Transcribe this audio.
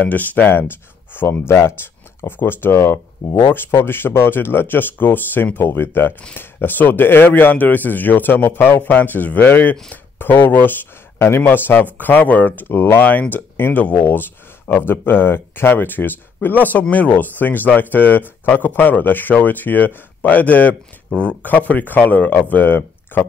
Understand from that. Of course, there are works published about it. Let's just go simple with that. So the area under it is geothermal power plant is very porous, and it must have covered, lined in the walls of the cavities with lots of minerals, things like the chalcopyrite. I show it here by the coppery color of the